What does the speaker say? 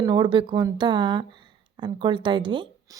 ನೋಡಬೇಕು ಅಂತ ಅಂದ್ಕೊಳ್ತಾ ಇದ್ವಿ.